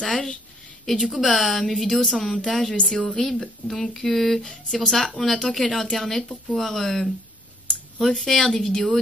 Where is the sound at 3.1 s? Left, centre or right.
Centre.